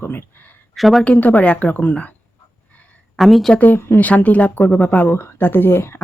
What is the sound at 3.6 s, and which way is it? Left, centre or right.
Speech, left.